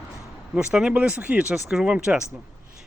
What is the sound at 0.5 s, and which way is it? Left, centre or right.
Speech, centre.